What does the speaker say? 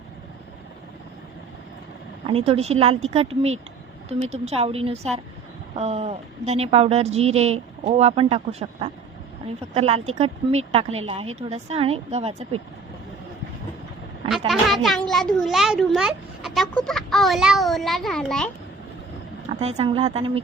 आणि थोडीशी लाल तिखट, मीठ, तुम्ही तुमच्या आवडीनुसार धने पावडर, जिरे, ओवा पण टाकू शकता. आणि फक्त लाल तिखट, मीठ टाकलेलं आहे थोडंसं आणि गव्हाचं पीठ. आणि आता हा चांगला धुलाय रुमाल, आता खूप ओला ओला झालाय. आता हे चांगलं हाताने मिक्स.